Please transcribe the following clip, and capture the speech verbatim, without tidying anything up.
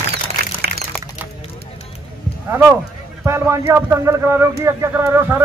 Hello पहलवान जी, आप दंगल करा रहे हो कि क्या करा रहे हो? सारे।